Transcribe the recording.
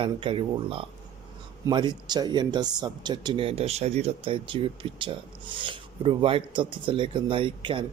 കഴിവുള്ള, മരിച്ച എന്റെ സബ്ജക്റ്റിനെ, എന്റെ ശരീരത്തെ ജീവിപ്പിച്ച് ഒരു വാഗ്ദത്തത്തിലേക്ക് നയിക്കാൻ.